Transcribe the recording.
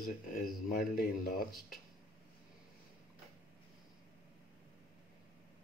Is mildly enlarged.